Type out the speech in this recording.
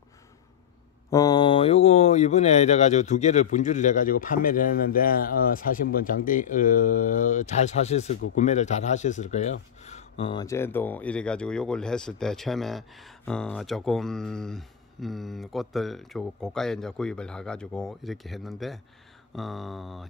요거 이번에 이래 가지고 두 개를 분주를 해 가지고 판매를 했는데, 사신 분 장대 잘 사셨을 거, 구매를 잘 하셨을 거예요. 쟤도 이래 가지고 요걸 했을 때 처음에 조금 꽃들 좀 고가에 이제 구입을 해 가지고 이렇게 했는데,